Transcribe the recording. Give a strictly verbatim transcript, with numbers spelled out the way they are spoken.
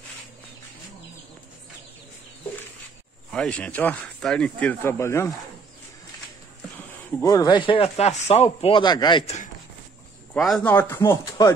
Olha, gente, ó, tarde inteira trabalhando. O gordo velho chega a tá só o pó da gaita. Quase na hora de tomar um.